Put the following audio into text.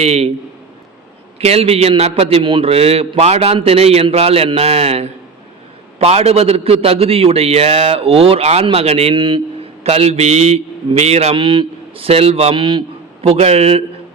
கேள்வி எண் 43. பாடாந்திணை என்றால் என்ன? பாடுவதற்கு தகுதியுடைய ஓர் ஆண்மகனின் கல்வி, வீரம், செல்வம், புகழ்,